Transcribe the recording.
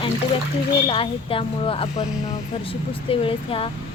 Antibacterial आहे, त्यामुळं आपण फरशी पुसते वेळेस ह्या.